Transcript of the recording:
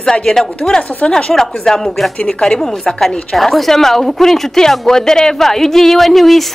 Bizagenda gute? Buriya Soso ntashobora kuzamubwira ati ni karibu muza akanicara. Ako se ma, ubu kuri inshuti ya Godereva, iyo ugiye iwe ntiwisa.